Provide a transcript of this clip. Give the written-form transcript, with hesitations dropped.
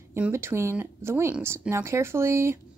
in between the wings. Now carefully